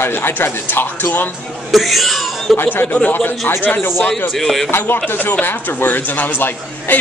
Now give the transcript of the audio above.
I tried to talk to him. I tried to walk up. What did you try to say to him? I walked up to him afterwards, and I was like, "Hey,